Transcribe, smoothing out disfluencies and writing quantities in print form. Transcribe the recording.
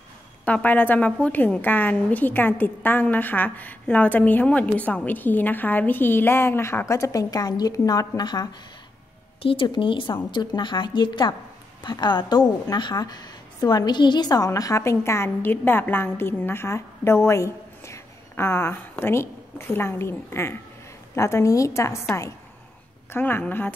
ต่อไปเราจะมาพูดถึงวิธีการติดตั้งนะคะ เราจะมีทั้งหมดอยู่ 2 วิธีนะคะ วิธีแรกนะคะก็จะเป็นการยึดน็อตนะคะ ที่จุดนี้ 2 จุดนะคะ ยึดกับ ตู้นะคะ ส่วนวิธีที่2นะคะเป็นการยึดแบบรางดินนะคะ โดย ตัวนี้คือรางดิน เราตัวนี้จะใส่ ข้างหลังนะคะ